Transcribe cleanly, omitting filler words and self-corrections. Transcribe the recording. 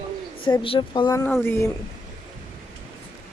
Sebze falan alayım.